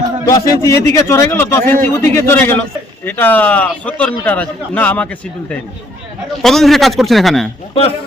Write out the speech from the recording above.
10 ইঞ্চি এদিকে চলে গেল, 10 ইঞ্চি ওদিকে চলে গেল। এটা 70 মিটার আছে। না, আমাকে শিডিউল দেয়নি। কতদিন ধরে কাজ করছেন এখানে? বাস।